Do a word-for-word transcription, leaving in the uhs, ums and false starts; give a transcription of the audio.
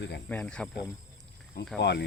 คือกัน แม่นครับผม ของพ่อนี่